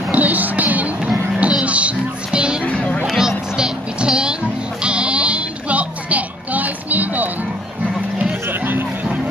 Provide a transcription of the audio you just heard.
Push, spin, push, spin, rock, step, return, and rock, step. Guys, move on.